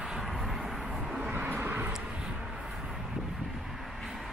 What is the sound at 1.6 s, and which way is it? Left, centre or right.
Vehicle, right.